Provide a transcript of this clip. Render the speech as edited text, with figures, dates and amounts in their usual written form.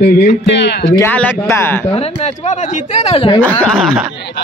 क्या लगता है? अरे मैचवा ना जीते ना।